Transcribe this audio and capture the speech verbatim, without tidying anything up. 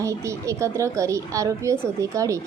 માહિતી એકત્ર કરી આરોપીઓ શોધી કાઢી.